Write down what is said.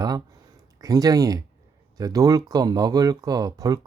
굉장히 놀 거, 먹을 거, 볼